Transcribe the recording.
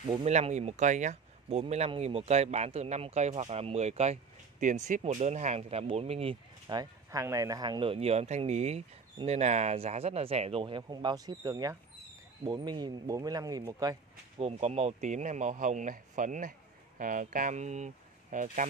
45.000 một cây nhá. 45.000 một cây, bán từ 5 cây hoặc là 10 cây. Tiền ship một đơn hàng thì là 40.000. Đấy, hàng này là hàng nở nhiều em thanh lý nên là giá rất là rẻ rồi, em không bao ship được nhá. 40.000, 45.000 một cây, gồm có màu tím này, màu hồng này, phấn này, cam.